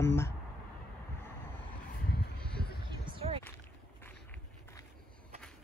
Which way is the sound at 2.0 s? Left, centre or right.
Left.